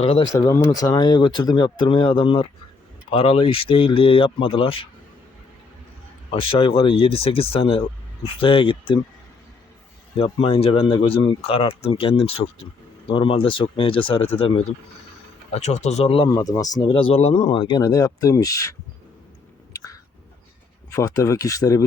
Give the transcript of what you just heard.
Arkadaşlar, ben bunu sanayiye götürdüm yaptırmaya, adamlar paralı iş değil diye yapmadılar. Aşağı yukarı 7-8 tane ustaya gittim. Yapmayınca ben de gözümü kararttım, kendim söktüm. Normalde sökmeye cesaret edemiyordum. Ya çok da zorlanmadım aslında, biraz zorlandım ama gene de yaptığım iş. Ufak tefek işleri.